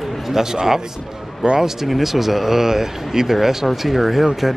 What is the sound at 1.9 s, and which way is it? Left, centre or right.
Speech, centre.